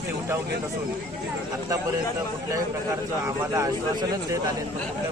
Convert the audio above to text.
ते उठाव घेत असून आत्तापर्यंत कुठल्याही प्रकारचं आम्हाला आश्वासनच देत आले, पण कुठल्या.